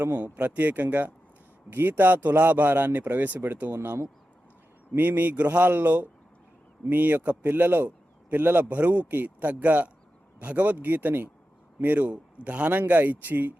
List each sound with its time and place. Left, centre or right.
0.0 s a man's voice: right
4.9 s a man's voice: right